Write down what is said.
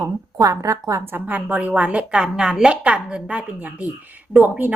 ของความรักความสัมพันธ์บริวารและการงานและการเงินได้เป็นอย่างดี ดวงพี่น้อง